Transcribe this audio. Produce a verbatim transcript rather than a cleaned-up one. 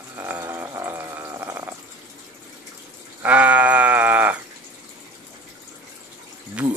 Ah.